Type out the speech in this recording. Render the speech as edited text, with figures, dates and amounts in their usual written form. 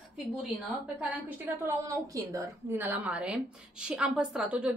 Figurină pe care am câștigat-o la un ou Kinder din ăla mare și am păstrat-o. De